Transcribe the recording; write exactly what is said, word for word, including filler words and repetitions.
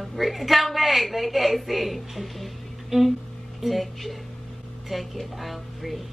Come back, they can't see. Okay. Mm. Take, take it off, Ree.